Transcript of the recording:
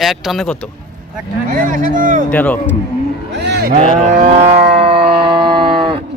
এক টানে কত? 13। 13।